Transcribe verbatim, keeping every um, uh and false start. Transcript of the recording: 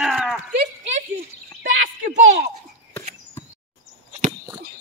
This isn't basketball!